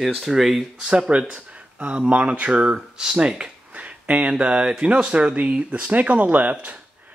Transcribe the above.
Is through a separate monitor snake. And if you notice there, the snake on the left